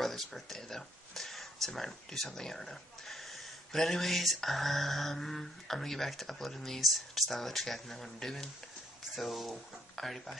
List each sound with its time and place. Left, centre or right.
0.0 s speech: centre